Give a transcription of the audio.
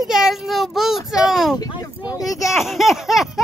He got his little boots on. He got.